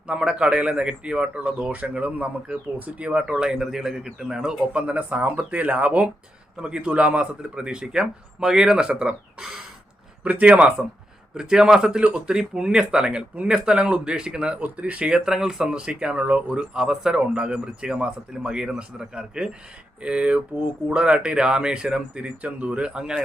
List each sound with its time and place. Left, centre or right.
0.1 s speech: right
3.0 s speech: right
3.4 s a man's voice: centre
4.9 s speech: right
6.6 s speech: right
10.4 s speech: right
11.3 s speech: centre
14.8 s speech: right
15.0 s a man's voice: centre
15.7 s speech: right
16.7 s a man's voice: centre
17.2 s speech: right
22.9 s speech: centre